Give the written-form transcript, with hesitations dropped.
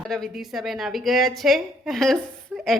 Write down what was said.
વિદિશાબેન આવી ગયા છે.